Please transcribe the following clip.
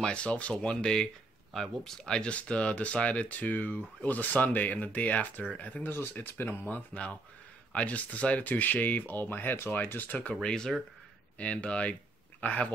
Myself. So one day, I just decided to, it was a Sunday, and the day after, I think it's been a month now, I just decided to shave all my head. So I just took a razor, and I have